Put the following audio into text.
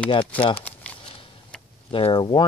You got their